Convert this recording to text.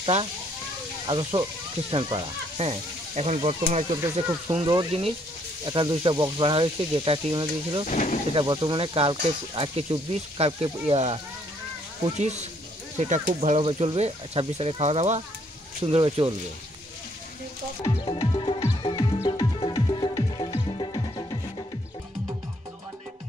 আদর্শ খ্রিস্টান পাড়া। হ্যাঁ, এখন বর্তমানে চলতেছে খুব সুন্দর জিনিস। একটা দুইটা বক্স বাড়া হয়েছে, যেটা টিউনে দিয়েছিল সেটা বর্তমানে কালকে, আজকে 24, কালকে 25, সেটা খুব ভালোভাবে চলবে। 26 তারিখ খাওয়া দাওয়া সুন্দরভাবে চলবে।